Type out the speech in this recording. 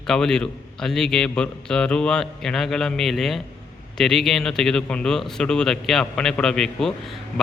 ಕಾವಲಿರು. ಅಲ್ಲಿಗೆ ತರುವ ಹೆಣಗಳ ಮೇಲೆ ತೆರಿಗೆಯನ್ನು ತೆಗೆದುಕೊಂಡು ಸುಡುವುದಕ್ಕೆ ಅಪ್ಪಣೆ ಕೊಡಬೇಕು.